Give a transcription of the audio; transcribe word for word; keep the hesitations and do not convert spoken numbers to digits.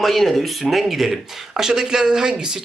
Ama yine de üstünden gidelim. Aşağıdakilerden hangisi